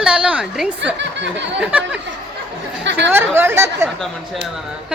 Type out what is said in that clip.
ಅಲ್ಲ, drinks pure gold ಅಂತ. ಅಂತ ಮನುಷ್ಯ ಅದಾನ.